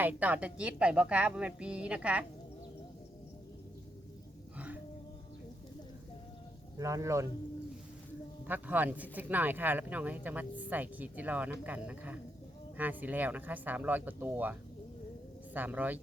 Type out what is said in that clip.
ต่อจะจี๊ดไปบ่คะบ่แม่นปีนะคะ ร้อนลน พักผ่อนสักหน่อยค่ะ แล้วพี่น้องก็จะมาใส่ขี้จิหล่อนำกันนะคะ ห้าสิแล้วนะคะ 300 กว่าตัว 300